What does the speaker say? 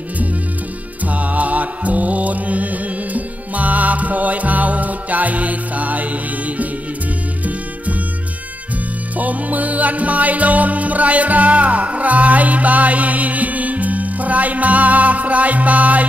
ขาดคน มาคอยเอาใจใส่ ผมเหมือนไม้ลมไรรากไรใบ ใครมาใครไป